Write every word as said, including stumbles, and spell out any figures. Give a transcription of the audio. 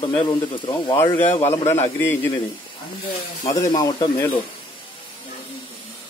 மேலூர் வந்து பேசுகிறோம். வாழ்க வளமுடன் அக்ரி இன்ஜினியரிங், மதுரை மாவட்டம் மேலூர்.